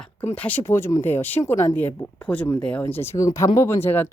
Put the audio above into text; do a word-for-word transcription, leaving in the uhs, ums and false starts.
그럼 다시 부어주면 돼요. 심고 난 뒤에 부어주면 돼요. 이제 지금 방법은 제가.